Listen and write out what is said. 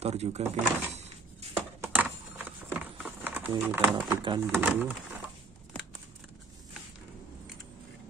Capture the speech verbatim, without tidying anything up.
Juga guys. Oke, kita rapikan dulu.